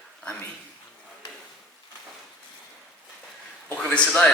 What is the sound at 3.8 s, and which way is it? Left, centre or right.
Speech, centre.